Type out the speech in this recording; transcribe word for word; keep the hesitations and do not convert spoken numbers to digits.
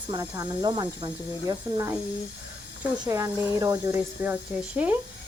మన ఛానల్లో మంచి మంచి వీడియోస్ ఉన్నాయి, చూసేయండి. ఈరోజు రెసిపీ వచ్చేసి.